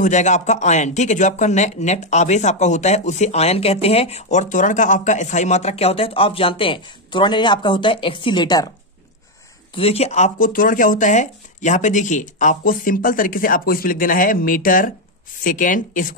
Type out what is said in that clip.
हो जाएगा आपका आयन, ठीक है। जो आपका नेट आवेश आपका होता है उसे आयन कहते हैं। और त्वरण का आपका एसआई मात्रक क्या होता है, तो आप जानते हैं त्वरण आपका होता है एक्सीलेटर। तो देखिए आपको त्वरण क्या होता है, यहाँ पे देखिए आपको सिंपल तरीके से आपको इसमें लिख देना है मीटर सेकेंड।